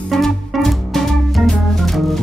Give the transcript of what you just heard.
(no speech)